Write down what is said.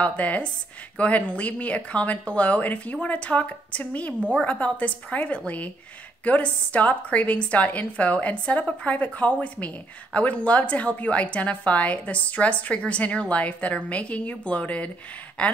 This, go ahead and leave me a comment below. And if you want to talk to me more about this privately, go to stopcravings.info and set up a private call with me. I would love to help you identify the stress triggers in your life that are making you bloated and